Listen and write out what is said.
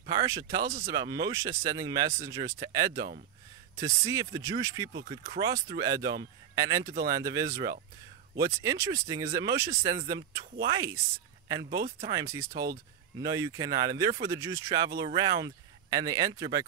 Parsha tells us about Moshe sending messengers to Edom to see if the Jewish people could cross through Edom and enter the land of Israel. What's interesting is that Moshe sends them twice, and both times he's told, no, you cannot. And therefore the Jews travel around and they enter by